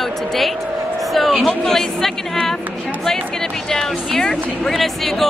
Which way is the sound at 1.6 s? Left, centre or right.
Centre.